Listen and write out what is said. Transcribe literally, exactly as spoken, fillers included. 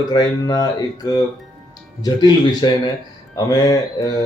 ક્રાઇમના એક જટિલ વિષયને અમે.